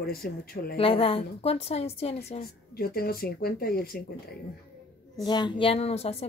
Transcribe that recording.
Favorece mucho la edad, ¿no? ¿Cuántos años tiene, señora? Yo tengo 50 y él 51. Ya no nos hace.